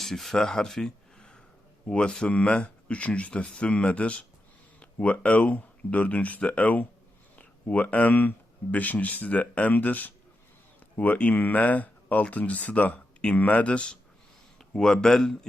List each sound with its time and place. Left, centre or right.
0.0 s speech: centre